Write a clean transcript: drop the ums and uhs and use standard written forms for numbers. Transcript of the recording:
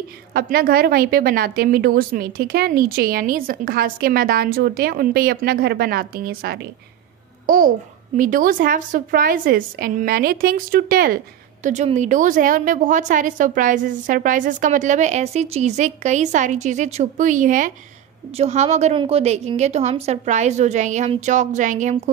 अपना घर वहीं पे बनाते हैं मीडोज़ में, ठीक है, नीचे यानी घास के मैदान जो होते हैं उन पे ही अपना घर बनाते हैं ये सारे। Oh, meadows have surprises and many things to tell. तो जो मीडोज़ हैं उनमें बहुत सारे सरप्राइजेस, सरप्राइजेस का मतलब है ऐसी चीज़ें, कई सारी चीज़ें छुपी हुई हैं जो हम अगर उनको देखेंगे तो हम सरप्राइज हो जाएंगे, हम चौंक जाएंगे, हम।